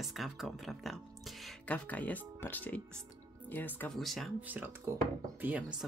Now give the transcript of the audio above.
Z kawką, prawda? Kawka jest, patrzcie, jest. Jest kawusia w środku. Pijemy sobie.